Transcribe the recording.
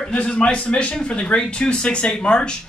And this is my submission for the grade 2 6-8 March.